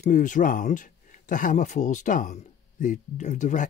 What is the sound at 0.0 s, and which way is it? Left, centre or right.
Speech, left.